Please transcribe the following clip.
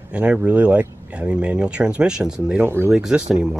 And I really like having manual transmissions, and they don't really exist anymore.